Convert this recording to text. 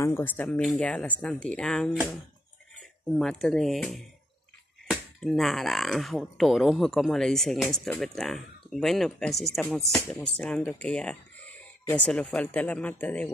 Mangos también ya la están tirando. Un mate de naranja o toronjo, como le dicen esto, ¿verdad? Bueno, así estamos demostrando que ya solo falta la mata de